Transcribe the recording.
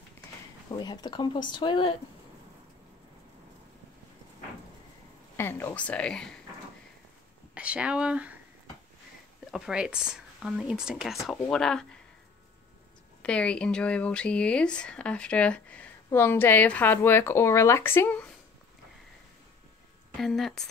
We have the compost toilet and also a shower that operates on the instant gas hot water. Very enjoyable to use after a long day of hard work or relaxing. And that's